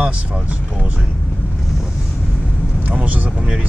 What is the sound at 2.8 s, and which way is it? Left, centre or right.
Speech, right.